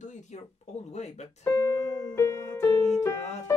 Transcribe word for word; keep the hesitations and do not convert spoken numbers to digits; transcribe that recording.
Do it your own way, but.